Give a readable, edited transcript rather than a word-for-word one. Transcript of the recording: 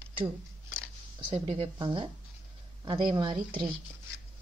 2. So இப்படி வைப்பாங்க. அதே மாதிரி 3.